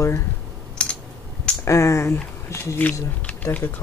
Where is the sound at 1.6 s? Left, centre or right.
Left.